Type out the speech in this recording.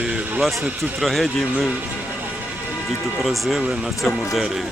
І, власне, цю трагедію ми відобразили на цьому дереві.